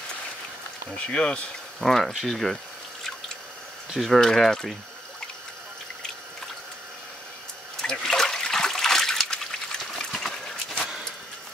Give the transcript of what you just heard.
There she goes. Alright, she's good. She's very happy. There we go.